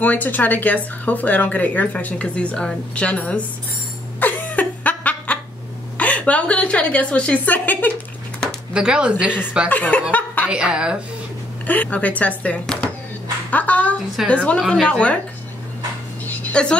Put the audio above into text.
Going to try to guess. Hopefully I don't get an ear infection because these are Jenna's. But I'm gonna try to guess what she's saying. The girl is disrespectful AF. Okay, testing. Does one of them not work? It's